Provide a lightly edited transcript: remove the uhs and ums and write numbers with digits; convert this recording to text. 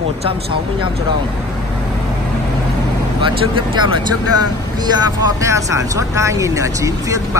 165 triệu đồng. Và chiếc tiếp theo là chiếc Kia Forte sản xuất 2009 phiên bản.